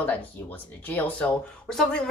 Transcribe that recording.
That he was in a jail cell or something.